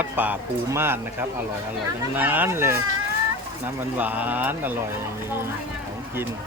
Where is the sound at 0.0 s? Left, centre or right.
Centre.